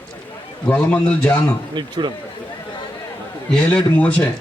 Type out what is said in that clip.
గొల్లమందుల Janu, Eleti Moshe.